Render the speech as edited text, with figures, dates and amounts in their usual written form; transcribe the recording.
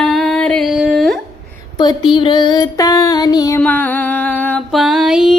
पतिव्रता नियमा पायी.